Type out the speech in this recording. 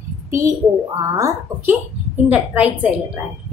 POR, okay, இந்த right சைடில் triangle.